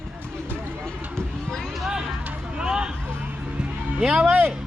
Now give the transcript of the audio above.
เหียไว้